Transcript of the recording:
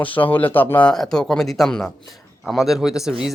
হলে তো আপনার এত কমে দিতাম না। আমাদের হইতেছে।